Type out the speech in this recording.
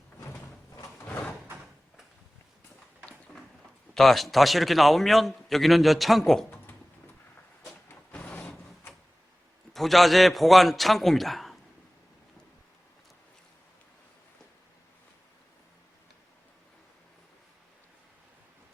다시 이렇게 나오면 여기는 저 창고, 부자재 보관 창고입니다.